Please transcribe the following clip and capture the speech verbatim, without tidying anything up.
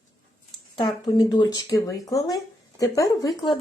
Так, помідорчики виклали. Тепер викладемо.